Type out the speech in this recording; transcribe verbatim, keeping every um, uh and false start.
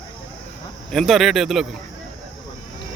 ఎంత రేటు ఎద్దులకు?